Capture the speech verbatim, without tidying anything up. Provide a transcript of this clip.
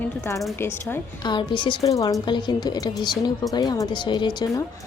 কিন্তু দারুণ টেস্ট হয়। আর বিশেষ করে গরমকালে কিন্তু এটা ভীষণই উপকারী আমাদের শরীরের জন্য।